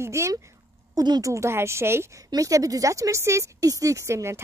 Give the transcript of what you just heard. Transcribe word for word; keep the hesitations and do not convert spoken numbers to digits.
Bildim, unuduldu hər şey. Məktəbi düzəltmirsiniz, istilik sistemindən.